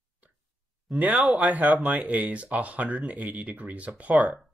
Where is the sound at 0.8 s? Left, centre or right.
Right.